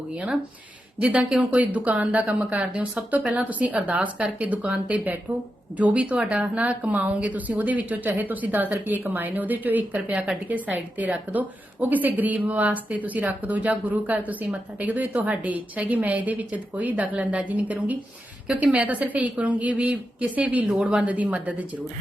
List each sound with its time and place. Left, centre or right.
0.9 s a woman's voice: right